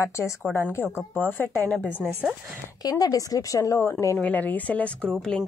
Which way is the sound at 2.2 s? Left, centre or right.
Centre.